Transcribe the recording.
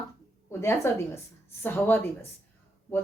उद्याचा दिवस, सहावा दिवस.